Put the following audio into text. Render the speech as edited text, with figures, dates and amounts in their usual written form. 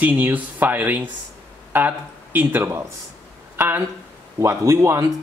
Continuous firings at intervals. And what we want